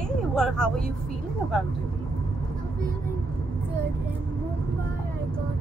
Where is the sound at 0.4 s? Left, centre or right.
Centre.